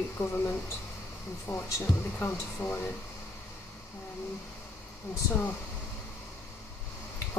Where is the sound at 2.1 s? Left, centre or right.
Left.